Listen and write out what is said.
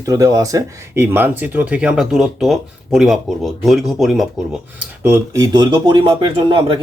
দেওয়া আছে, এই মানচিত্র থেকে আমরা দূরত্ব পরিমাপ করব, দৈর্ঘ্য পরিমাপ করব। তো এই দৈর্ঘ্য পরিমাপের জন্য আমরা